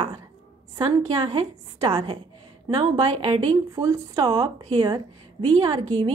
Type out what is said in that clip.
सन क्या है? स्टार है। Now by adding full stop here we are giving